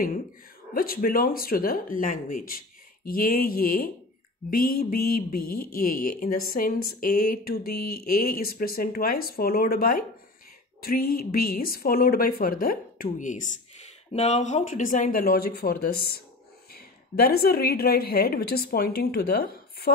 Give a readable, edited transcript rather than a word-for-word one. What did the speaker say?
Which belongs to the language AA, B, B, B, A, A. In the sense A to the A is present twice, followed by 3 B's, followed by further 2 A's. Now, how to design the logic for this? There is a read-write head which is pointing to the